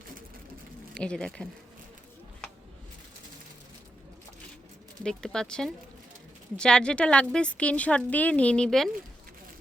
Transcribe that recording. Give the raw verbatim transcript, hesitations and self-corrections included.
এই যে দেখেন, দেখতে পাচ্ছেন? যার যেটা লাগবে স্ক্রিনশট দিয়ে নিয়ে নেবেন।